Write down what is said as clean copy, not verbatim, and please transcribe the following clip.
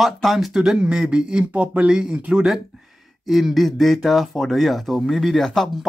Part-time student may be improperly included in this data for the year. So maybe they are